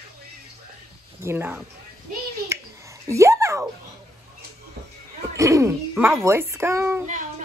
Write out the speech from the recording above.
You know. You know. My voice gone.